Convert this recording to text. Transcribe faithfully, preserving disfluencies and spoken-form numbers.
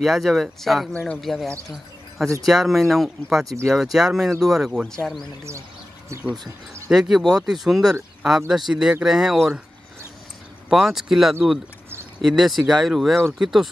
ब्याज जावे। चार महीनों ब्यावे तो। अच्छा, चार महीना पाची ब्यावे, चार महीने दुआरे कौन? चार महीने दुआरे। बिल्कुल सही। देखिए बहुत ही सुंदर आप दृश्य देख रहे हैं और पाँच किला दूध ये देसी गाय रू है और कितो।